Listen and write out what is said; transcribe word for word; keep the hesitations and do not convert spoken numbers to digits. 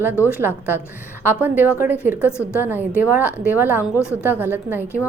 दोष लागतात. आपण देवाकडे फिरकतसुद्धा नाही, देवाला देवाला आंघोळसुद्धा घालत नाही किंवा.